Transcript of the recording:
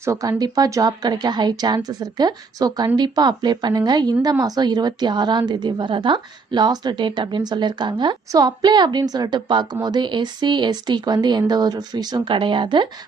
So கண்டிப்பாக job கிடைக்க high chances இருக்குது. ஸோ கண்டிப்பாக அப்ளை பண்ணுங்கள். இந்த மாதம் 26ஆம் தேதி வரை தான் லாஸ்ட் டேட் அப்படின்னு சொல்லியிருக்காங்க. ஸோ அப்ளை அப்படின்னு சொல்லிட்டு பார்க்கும்போது எஸ்சி எஸ்டிக்கு வந்து எந்த ஒரு ஃபீஸும் கிடையாது.